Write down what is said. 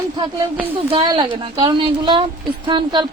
থাকলেও কিন্তু গায়ে লাগে না, কারণ এগুলা স্থানকাল।